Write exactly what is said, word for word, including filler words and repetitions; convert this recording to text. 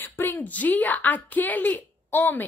Prendia aquele homem.